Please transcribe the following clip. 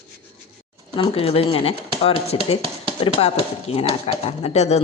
നമുക്കിതിങ്ങനെ ഉരച്ചിട്ട് ഒരു പാത്രത്തിലേക്ക് ഇങ്ങനെ ആക്കാം. എന്നിട്ട് അത്.